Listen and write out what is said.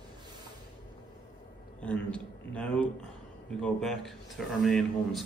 And now we go back to our main home screen.